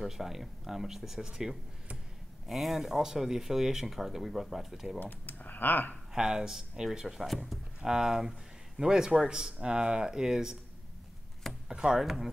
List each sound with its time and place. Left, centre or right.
0.0 s speech: centre
5.0 s speech: left
6.1 s speech: centre
11.7 s speech: centre